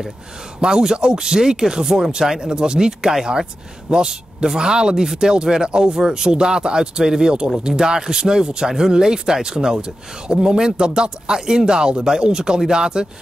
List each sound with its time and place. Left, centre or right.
0.6 s speech: centre